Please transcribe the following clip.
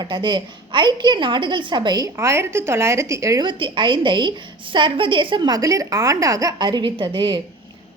ஐக்கிய நாடுகள் சபை 1975ஐ சர்வதேச மகளிர் ஆண்டாக அறிவித்தது.